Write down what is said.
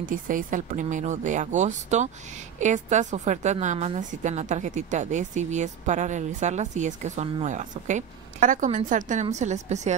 26 al 1 de agosto. Estas ofertas nada más necesitan la tarjetita de CVS para realizarlas si es que son nuevas, ¿ok? Para comenzar tenemos el especial.